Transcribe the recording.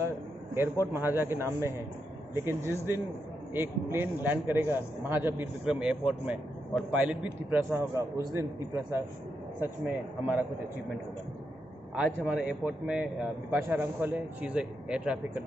Airport महाराजा के नाम में है, लेकिन जिस दिन एक प्लेन लैंड करेगा महाराजा बीर विक्रम एयरपोर्ट में और पायलट भी तिपरासा होगा, उस दिन तिपरासा सच में हमारा कुछ अचीवमेंट होगा। आज हमारे एयरपोर्ट में बिपाशा रंगखोल है, she is air traffic.